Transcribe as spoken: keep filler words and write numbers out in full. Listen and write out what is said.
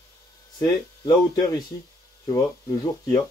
C'est la hauteur ici, tu vois, le jour qu'il y a.